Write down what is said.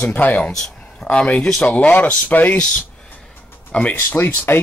pounds. I mean, just a lot of space. I mean, it sleeps 8